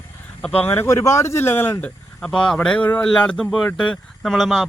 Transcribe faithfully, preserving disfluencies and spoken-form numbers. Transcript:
അപ്പോൾ അങ്ങനെയൊക്കെ ഒരുപാട് ജില്ലകളുണ്ട്. അപ്പോൾ അവിടെ ഒരു എല്ലായിടത്തും പോയിട്ട് നമ്മൾ.